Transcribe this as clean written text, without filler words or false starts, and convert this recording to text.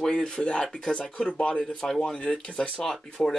Waited for that because I could have bought it if I wanted it, because I saw it before it